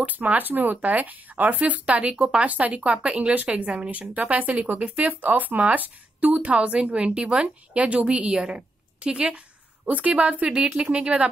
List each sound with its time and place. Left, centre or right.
0.0 s speech: right
2.0 s speech: right
9.8 s speech: right